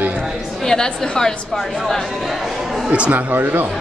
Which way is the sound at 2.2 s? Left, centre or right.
Centre.